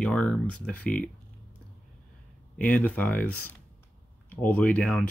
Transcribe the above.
The arms and the feet and the thighs, all the way down